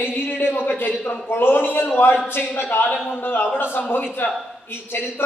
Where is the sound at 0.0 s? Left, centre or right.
Left.